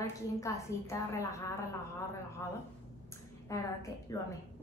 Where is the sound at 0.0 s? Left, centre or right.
Centre.